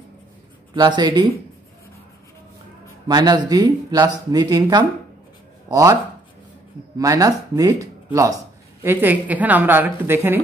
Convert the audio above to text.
Plus AD minus D plus net income or minus net loss. এই যে এখানে আমরা আরেকটু দেখে নিই।